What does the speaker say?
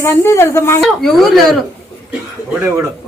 అన్నీ తెలుసు, మా ఎవరు లేరు. ఒకటే ఒకడు.